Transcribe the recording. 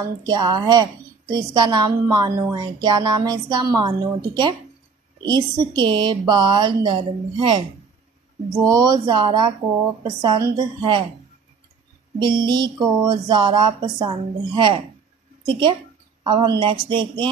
क्या है? तो इसका नाम मानो है। क्या नाम है इसका? मानो, ठीक है। इसके बाल नरम है। वो ज़ारा को पसंद है। बिल्ली को ज़ारा पसंद है, ठीक है। अब हम नेक्स्ट देखते हैं।